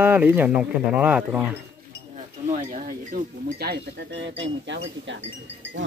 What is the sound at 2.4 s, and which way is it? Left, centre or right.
Speech, right.